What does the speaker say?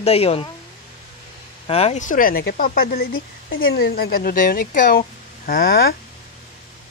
Dayon? Ha? Istorya na kay Papa dali di. Ay, nag-ano dayon ikaw? Ha?